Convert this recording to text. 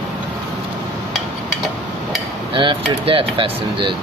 And after that, fasten the